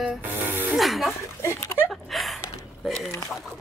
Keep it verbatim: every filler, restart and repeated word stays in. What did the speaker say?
But yeah.